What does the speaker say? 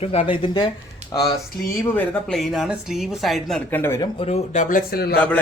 കാരണം ഇതിന്റെ സ്ലീവ് വരുന്ന പ്ലെയിൻ ആണ്. സ്ലീവ് സൈഡിൽ നിന്ന് എടുക്കേണ്ടി വരും. ഒരു XXL.